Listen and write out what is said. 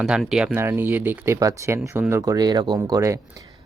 সমাধানটি আপনারা নিজে দেখতে পাচ্ছেন, সুন্দর করে এরকম করে।